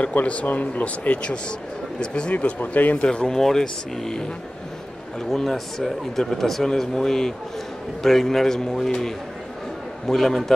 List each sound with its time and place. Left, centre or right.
0.0 s speech: left
2.3 s speech: left
3.1 s speech: centre
3.3 s speech: centre
5.3 s speech: centre